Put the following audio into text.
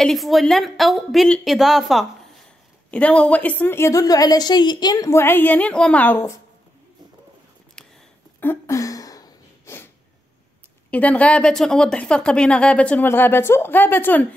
بالألف واللام أو بالإضافة. إذا وهو اسم يدل على شيء معين ومعروف. إذا غابة، أوضح الفرق بين غابة والغابة. غابة.